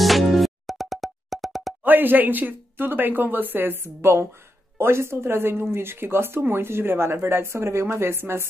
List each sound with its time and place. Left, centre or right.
0.0 s music: centre
1.8 s speech: right